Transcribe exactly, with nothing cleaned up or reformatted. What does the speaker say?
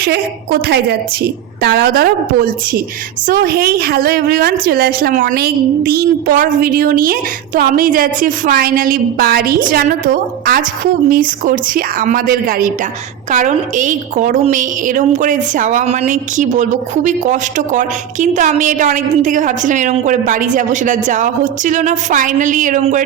সে কোথায় যাচ্ছি দাঁড়াও দাঁড়াও বলছি। So hey hello everyone, চলে আসলাম অনেক দিন পর ভিডিও নিয়ে। তো আমি যাচ্ছি ফাইনালি বাড়ি। জানো তো, আজ খুব মিস করছি আমাদের গাড়িটা, কারণ এই গরমে এরম করে যাওয়া মানে কি বলবো, খুবই কষ্টকর। কিন্তু আমি এটা অনেক দিন থেকে ভাবছিলাম এরম করে বাড়ি যাব, সেটা যাওয়া হচ্ছিল না। ফাইনালি এরম করে।